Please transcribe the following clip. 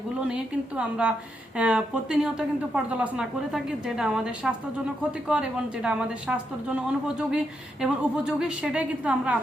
এগুলো নিয়ে কিন্তু আমরা প্রতিনিয়ত কিন্তু পর্যালোচনা করে থাকি, যেটা আমাদের স্বাস্থ্যের জন্য ক্ষতিকর এবং যেটা আমাদের স্বাস্থ্যের জন্য অনুপযোগী এবং উপযোগী, সেটাই কিন্তু আমরা।